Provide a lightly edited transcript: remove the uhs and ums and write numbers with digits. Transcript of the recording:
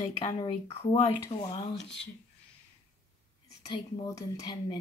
Take Annery quite a while. It'll take more than 10 minutes.